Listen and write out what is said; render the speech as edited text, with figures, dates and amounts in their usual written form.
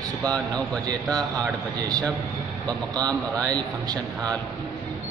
सुबह 9 बजे ता 8 बजे शब बमकाम royal function hall.